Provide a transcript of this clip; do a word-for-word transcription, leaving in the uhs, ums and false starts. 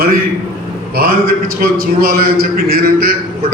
మరి బాగా తెప్పించుకొని చూడాలి అని చెప్పి నేనంటే ఒక.